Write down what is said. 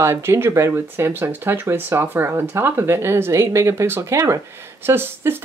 Gingerbread with Samsung's TouchWiz software on top of it, and it's an 8 megapixel camera. So this